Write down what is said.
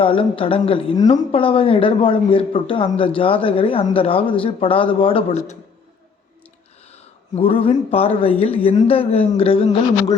தடங்கள், இன்னும் பல வகை இடர்பாடும் ஏற்பட்டு அந்த ஜாதகரை அந்த ராகு திசை படாதபாடு படுத்தும். குருவின் பார்வையில் எந்த கிரகங்கள் உங்கள்